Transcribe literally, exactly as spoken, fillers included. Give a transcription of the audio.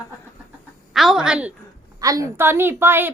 เอาอัน อันตอนนี้ปล่อย